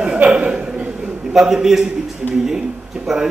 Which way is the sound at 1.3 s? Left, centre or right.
Centre.